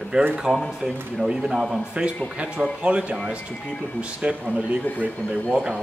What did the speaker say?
A very common thing, you know, even I've on Facebook had to apologize to people who step on a Lego brick when they walk out.